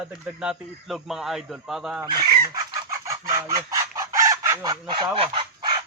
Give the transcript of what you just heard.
Dagdag natin itlog mga idol para mas maayos. Ayun, inasawa.